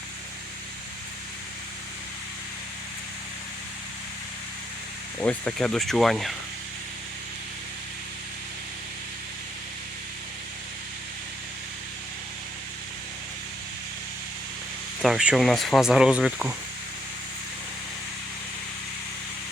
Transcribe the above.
Ось таке дощування. Так, що в нас фаза розвитку?